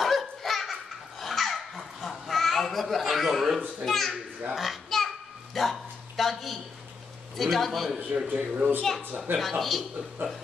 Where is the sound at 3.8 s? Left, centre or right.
Centre.